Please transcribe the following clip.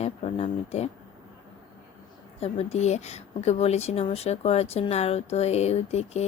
প্রণামীতে। তারপর দিয়ে ওকে বলেছি নমস্কার করার জন্য, আর ও তো এই দিকে।